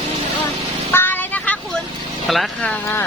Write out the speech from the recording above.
ปลาอะไรนะคะคุณ ปลาค่ะ